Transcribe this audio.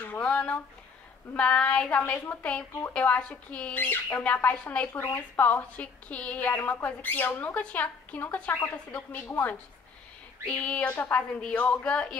Um ano, mas ao mesmo tempo eu acho que eu me apaixonei por um esporte que era uma coisa que nunca tinha acontecido comigo antes. E eu tô fazendo yoga e